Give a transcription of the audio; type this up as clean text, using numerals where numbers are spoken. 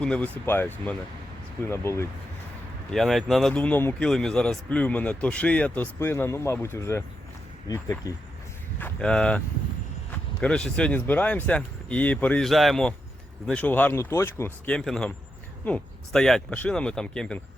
Не висипаюсь, у мене спина болить. Я навіть на надувному килимі зараз сплю, у мене то шия, то спина, ну, мабуть, вже вік такий. Коротше, сьогодні збираємося і переїжджаємо. Знайшов гарну точку з кемпінгом. Ну, стоять машинами, там кемпінг.